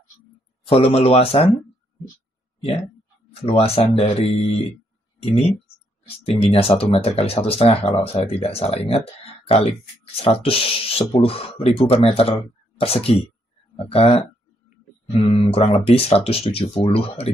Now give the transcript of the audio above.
Volume luasan, ya, luasan dari ini tingginya 1 meter kali 1,5 kalau saya tidak salah ingat, kali 110.000 per meter persegi, maka kurang lebih 170.000.